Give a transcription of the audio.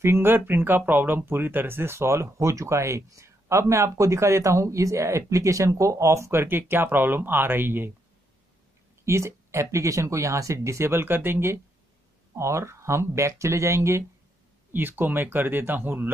Fingerprint का problem पूरी तरह से सॉल्व हो चुका है। अब मैं आपको दिखा देता हूँ इस एप्लीकेशन को ऑफ करके क्या प्रॉब्लम आ रही है। इस एप्लीकेशन को यहाँ से डिसेबल कर देंगे और हम बैक चले जाएंगे। इसको मैं कर देता हूँ।